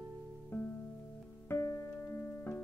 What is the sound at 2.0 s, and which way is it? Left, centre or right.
Music, left.